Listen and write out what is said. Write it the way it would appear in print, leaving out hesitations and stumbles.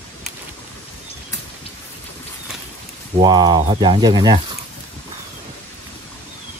Wow, hấp dẫn chưa cả nhà.